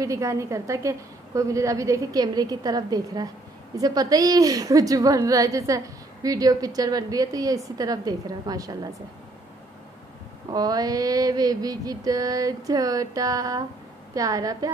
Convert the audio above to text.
निगाह नहीं करता कि कोई मुझे। अभी देखिए कैमरे की तरफ देख रहा है, इसे पता ही कुछ बन रहा है, जैसे वीडियो पिक्चर बन रही है तो ये इसी तरफ देख रहा है माशाल्लाह से। ओए बेबी की छोटा प्यारा प्यारा।